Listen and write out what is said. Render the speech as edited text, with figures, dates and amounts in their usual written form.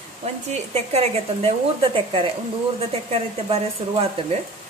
ಒಂಜಿ ತೆಕ್ಕರೆಗೆ ತಂದೆ ಊರ್ದ ತೆಕ್ಕರೆ, ಒಂದು ಊರ್ದ ತೆಕ್ಕರೆ ಇತ್ತೆ ಬರೆ ಶುರುವಾತಂಡು.